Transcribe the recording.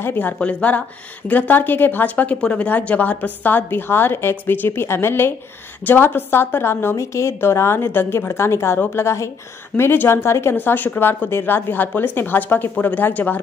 है। बिहार पुलिस द्वारा गिरफ्तार किए गए भाजपा के पूर्व विधायक Jawahar Prasad, Bihar ex BJP MLA Jawahar Prasad पर रामनवमी के दौरान दंगे भड़काने का आरोप लगा है। मिली जानकारी के अनुसार शुक्रवार को देर रात बिहार पुलिस ने भाजपा के पूर्व विधायक जवाहर